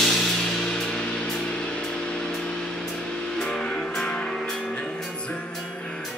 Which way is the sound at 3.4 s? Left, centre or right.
Centre.